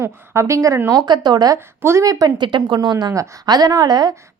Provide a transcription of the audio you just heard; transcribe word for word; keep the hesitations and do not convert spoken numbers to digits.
அப்படிங்கிற நோக்கத்தோட புதுமை பெண் திட்டம் கொண்டு வந்தாங்க. அதனால்.